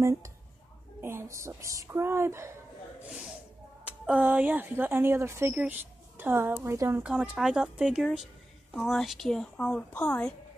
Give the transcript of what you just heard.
And subscribe. Yeah, if you got any other figures, write down in the comments. I got figures. I'll ask you, I'll reply.